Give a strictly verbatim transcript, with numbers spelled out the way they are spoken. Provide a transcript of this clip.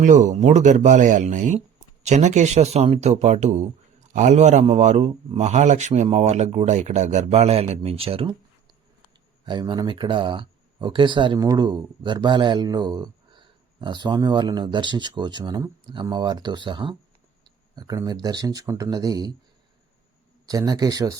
లో మూడు గర్భాలయాలున్నాయి. చెన్నకేశవ స్వామితో పాటు ఆళ్వార్ అమ్మవారు, మహాలక్ష్మి అమ్మవార్లకు కూడా ఇక్కడ గర్భాలయాలు నిర్మించారు. అవి మనం ఇక్కడ ఒకేసారి మూడు గర్భాలయాల్లో స్వామివార్లను దర్శించుకోవచ్చు మనం అమ్మవారితో సహా. అక్కడ మీరు దర్శించుకుంటున్నది చెన్నకేశవ.